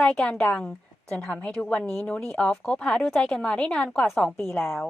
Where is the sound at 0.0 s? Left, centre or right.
Centre.